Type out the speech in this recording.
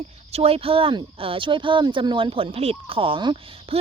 ช่วยเพิ่มจำนวนผลผลิตของพืช